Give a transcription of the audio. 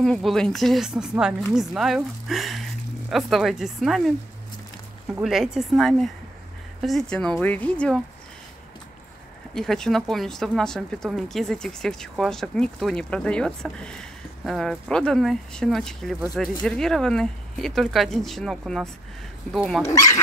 Кому было интересно с нами, не знаю. Оставайтесь с нами, гуляйте с нами, ждите новые видео. И хочу напомнить, что в нашем питомнике из этих всех чихуашек никто не продается. Проданы щеночки, либо зарезервированы. И только один щенок у нас дома.